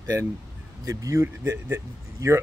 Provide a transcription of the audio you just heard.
Then the beauty, your